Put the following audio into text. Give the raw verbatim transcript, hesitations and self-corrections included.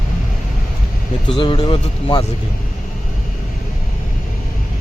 मी तुझा व्हिडिओ, तू माझं घे.